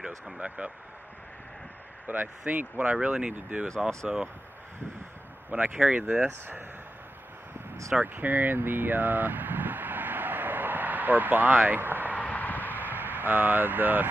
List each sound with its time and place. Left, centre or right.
0.0 s speech: right
2.1 s speech: right
5.5 s speech: right
8.0 s vehicle: right
12.2 s a sound: left
12.7 s a sound: right